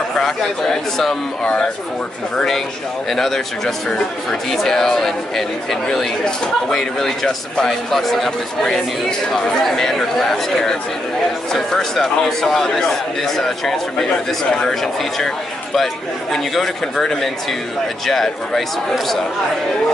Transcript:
Practical, some are for converting, and others are just for detail and really a way to really justify plussing up this brand new Commander class character. So first up, you saw this transformation, or this conversion feature, but when you go to convert them into a jet or vice versa,